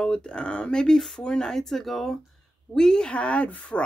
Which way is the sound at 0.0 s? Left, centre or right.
Centre.